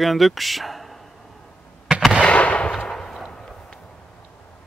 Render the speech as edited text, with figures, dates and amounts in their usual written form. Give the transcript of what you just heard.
1.